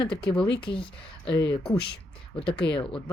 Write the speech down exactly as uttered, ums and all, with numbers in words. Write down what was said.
Такий великий е, кущ. Отакий, от.